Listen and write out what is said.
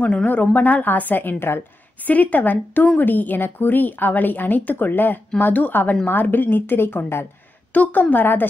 ரொம்ப நாள் ஆசை என்றாள். சிரித்தவன் தூங்குடி என கூறி அவளை அணைத்து கொள்ள மது அவன் மார்பில் நித்திரை கொண்டாள். தூக்கம் வராத.